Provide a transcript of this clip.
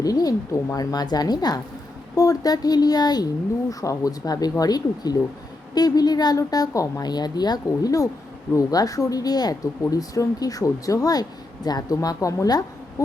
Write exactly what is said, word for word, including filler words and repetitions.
বলিলেন, তোমার মা জানে না? পর্দা ঠেলিয়া ইন্দু সহজভাবে ঘরে ঢুকিল। টেবিলের আলোটা কমাইয়া দিয়া কহিল, রোগা শরীরে এত পরিশ্রম কি সহ্য হয়? যা তো মা কমলা।